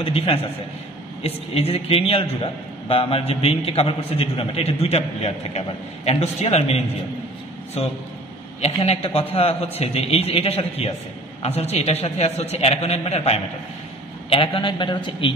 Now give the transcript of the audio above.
মধ্যে ডিফারেন্স আছে। এই যে ক্রেনিয়াল ডুরা বা আমার যে ব্রেইনকে কভার করছে যে ডুরা ম্যাটার, এটা দুইটা লেয়ার থাকে আবার, এন্ডোস্টিয়াল আর মেনিনজিয়াল। সো এখানে একটা কথা হচ্ছে যে এই যে এটার সাথে কি আছে, আনসার হচ্ছে এটার সাথে আছে হচ্ছে অ্যারাকনয়েড ম্যাটার, পায়া matter. Arachnoid matter হচ্ছে।